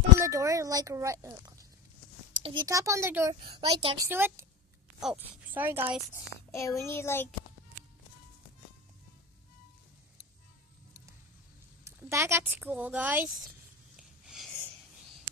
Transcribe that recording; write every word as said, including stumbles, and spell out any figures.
On the door, like right, if you tap on the door right next to it, oh, sorry guys, uh, we need like back at school, guys.